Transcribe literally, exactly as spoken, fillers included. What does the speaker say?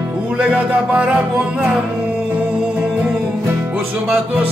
Του λέγα τα παράπονα μου, ο σωματός.